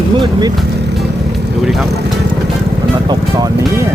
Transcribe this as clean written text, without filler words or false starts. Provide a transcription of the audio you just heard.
มืดมิด ดูดิครับ มันมาตกตอนนี้